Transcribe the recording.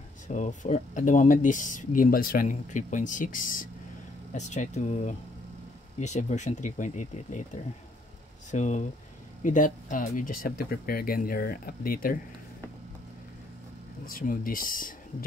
So for at the moment, this gimbal is running 3.6. Let's try to use a version 3.8 later. So with that, we just have to prepare again your updater. Let's remove this.